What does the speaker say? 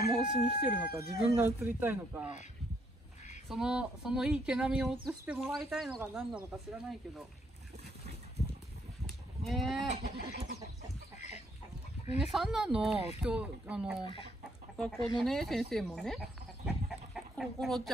邪魔をしに来てるのか、自分が映りたいのか、そのいい毛並みを映してもらいたいのか何なのか知らないけど。ねえ。でね、三男の今日、学校のね、先生もね、コロコロちゃん。